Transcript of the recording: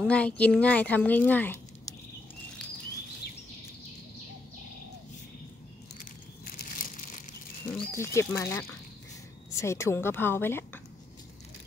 ง่ายกินง่ายทำง่ายๆ เมื่อกี้เก็บมาแล้ว ใส่ถุงกะเพราไปแล้ว